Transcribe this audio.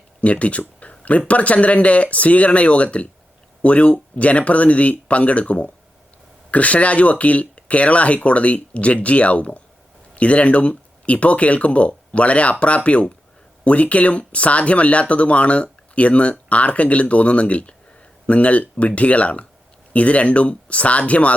ഞെട്ടിച്ചു. റിപ്പർ ചന്ദ്രന്റെ സ്വീകരണ യോഗത്തിൽ ഒരു ജനപ്രതിനിധി പങ്കെടുക്കുമോ? കൃഷ്ണരാജ് വക്കീൽ കേരള ഹൈക്കോടതി ജഡ്ജിയാവുമോ? ഇത് രണ്ടും ഇപ്പോൾ കേൾക്കുമ്പോൾ വളരെ അപ്രാപ്യവും ഒരിക്കലും സാധ്യമല്ലാത്തതുമാണ് എന്ന് ആർക്കെങ്കിലും തോന്നുന്നെങ്കിൽ നിങ്ങൾ വിഡ്ഢികളാണ്. ഇത് രണ്ടും സാധ്യമാകും.